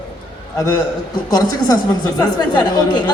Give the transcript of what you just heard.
അത് കുറച്ചൊക്കെ സസ്പെൻസ് ഉണ്ട്. Suspense ആണ്. Okay.